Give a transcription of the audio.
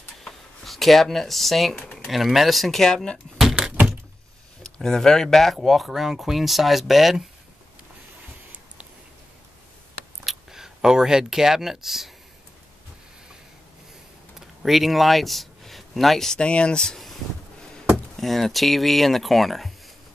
Cabinet, sink, and a medicine cabinet. In the very back, walk around queen size bed. Overhead cabinets. Reading lights, nightstands, and a TV in the corner.